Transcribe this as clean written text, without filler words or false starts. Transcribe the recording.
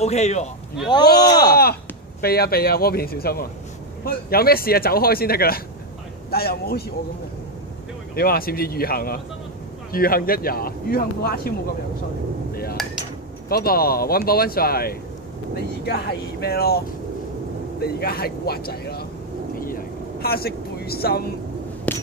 OK 喎。哇！避啊避啊，窩片小心啊！有咩事啊，走開先得㗎啦。但係又冇好似我咁樣。你話似唔似余行啊？余行一也。余行副黑超冇咁樣衰。嚟啊！波波，one ball one strike。你而家係咩咯？你而家係古惑仔咯。竟然係黑色背心。